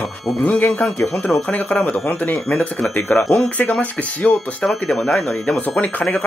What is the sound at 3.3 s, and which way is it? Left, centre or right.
Speech, left.